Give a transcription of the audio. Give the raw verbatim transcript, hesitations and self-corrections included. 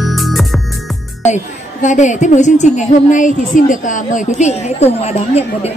Và để tiếp nối chương trình ngày hôm nay thì xin được mời quý vị hãy cùng đón nhận một điệu.